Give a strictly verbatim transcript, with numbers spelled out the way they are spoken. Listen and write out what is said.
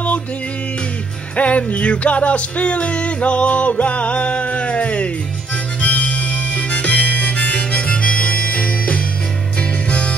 Melody, and you got us feeling alright.